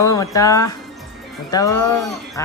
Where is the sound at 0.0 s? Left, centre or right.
Centre.